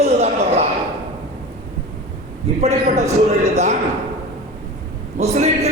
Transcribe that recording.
இதுதான் வரலாறு. இப்படிப்பட்ட சூழலில் தான் முஸ்லிம்கள்.